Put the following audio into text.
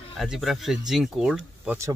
ଆଜି ପୁରା freezing cold. ପଛ।